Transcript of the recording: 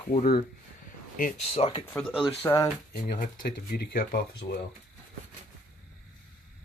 Quarter inch socket for the other side, and you'll have to take the beauty cap off as well.